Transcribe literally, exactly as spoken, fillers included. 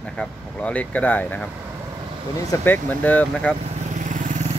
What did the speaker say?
นะครับหกล้อเล็กก็ได้นะครับ ตัวนี้สเปคเหมือนเดิมนะครับ